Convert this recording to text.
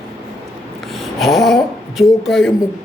हा जो काही.